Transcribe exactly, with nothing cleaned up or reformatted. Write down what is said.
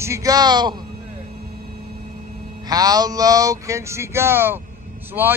She go? How low can she go? So all